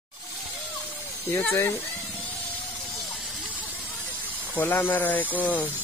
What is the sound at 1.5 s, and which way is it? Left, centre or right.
Speech, left.